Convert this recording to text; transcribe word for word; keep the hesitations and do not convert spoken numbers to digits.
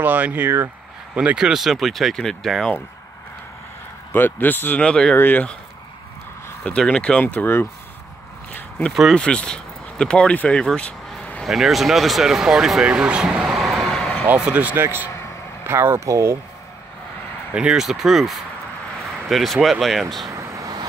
Line here when they could have simply taken it down. But this is another area that they're gonna come through. And the proof is the party favors. And there's another set of party favors off of this next power pole. And here's the proof that it's wetlands.